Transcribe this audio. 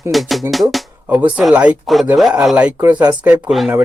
দেখছো কিন্তু অবশ্যই লাইক করে দেবে আর লাইক করে সাবস্ক্রাইব করে নেবে।